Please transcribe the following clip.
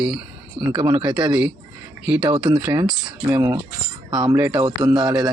ఇంకా మనకైతే అది హీట్ అవుతుంది ఫ్రెండ్స్. మేము ఆమ్లెట్ అవుతుందా లేదా.